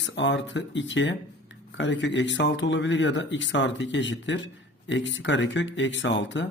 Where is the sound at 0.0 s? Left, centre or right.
Left.